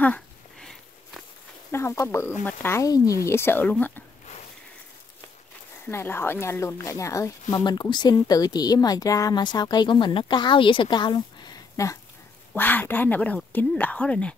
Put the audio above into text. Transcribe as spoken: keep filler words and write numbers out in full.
Ha. Nó không có bự mà trái nhiều dễ sợ luôn á. Này là họ nhà lùn cả nhà ơi. Mà mình cũng xin tự chỉ mà ra mà sao cây của mình nó cao dễ sợ cao luôn. Nè. Wow, trái này bắt đầu chín đỏ rồi nè.